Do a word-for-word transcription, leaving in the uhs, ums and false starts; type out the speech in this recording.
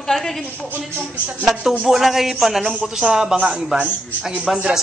Nagtubo na kay pananom ko to sa banga ang iban. Ang iban dira.